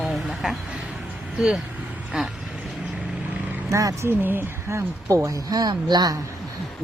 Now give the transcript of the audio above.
งนะคะ คือ หน้าที่นี้ห้ามป่วยห้ามลา